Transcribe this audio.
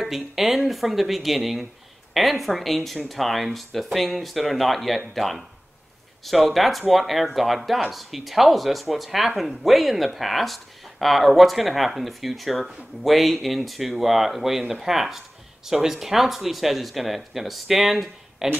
The end from the beginning, and from ancient times, the things that are not yet done. So that's what our God does. He tells us what's happened way in the past, or what's going to happen in the future, way in the past. So his counsel, he says, is going to stand, and he